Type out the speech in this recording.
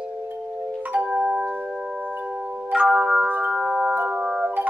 (no speech)